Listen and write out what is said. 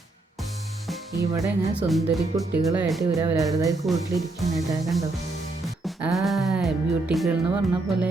ഇവിടെ ഇങ്ങനെ സുന്ദരി കുട്ടികളായിട്ട് ഇവർ അവരവരുടേതായ കൂട്ടിലിരിക്കാനായിട്ടാ കണ്ടോ. ആ ബ്യൂട്ടി ഗേൾ എന്ന് പറഞ്ഞ പോലെ.